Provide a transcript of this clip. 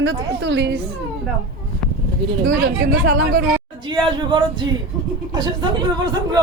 তুলিস দুইজন কিন্তু সালাম করবো। জি আসবে বড় জি আসে। সালাম করে, বড় সালাম করে।